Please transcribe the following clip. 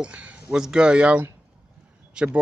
What's good, yo? It's your boy.